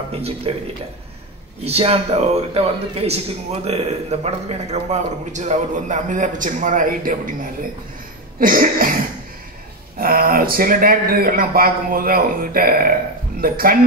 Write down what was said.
அப்படின்னு சொல்லி தெரிஞ்சுட்டேன். இஷாந்த் அவர்கிட்ட வந்து பேசிட்டு இருக்கும்போது இந்த படத்தில் எனக்கு ரொம்ப அவர் பிடிச்சது, அவர் வந்து அமிதாப் பச்சன் மாதிரி ஆகிட்டு அப்படின்னாரு. சில டேரக்டர்கள்லாம் பார்க்கும்போது அவங்கக்கிட்ட இந்த கண்